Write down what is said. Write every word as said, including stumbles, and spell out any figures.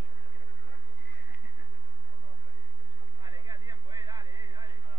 Dale, queda tiempo, eh, dale, eh, dale.